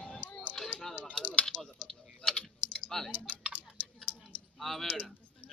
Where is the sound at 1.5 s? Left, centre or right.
Left.